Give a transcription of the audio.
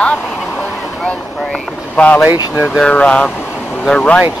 Not being included in the Rose Parade. It's a violation of their rights.